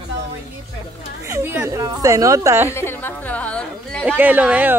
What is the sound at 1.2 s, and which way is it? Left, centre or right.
A woman's voice, centre.